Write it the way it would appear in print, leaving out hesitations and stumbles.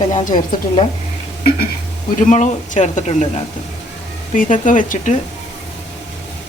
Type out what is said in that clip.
ഞാൻ ചേർത്തിട്ടില്ല, കുരുമുളക് ചേർത്തിട്ടുണ്ട് ഇതിനകത്ത്. അപ്പോൾ ഇതൊക്കെ വെച്ചിട്ട്.